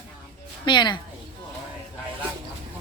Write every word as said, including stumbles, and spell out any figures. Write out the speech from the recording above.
ไม่ยังนะ